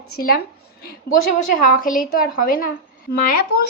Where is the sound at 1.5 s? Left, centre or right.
Left.